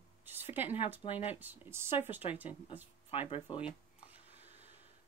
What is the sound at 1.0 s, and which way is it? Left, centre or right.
Speech, left.